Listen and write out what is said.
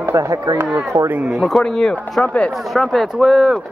What the heck are you recording me? I'm recording you. Trumpets, trumpets, woo!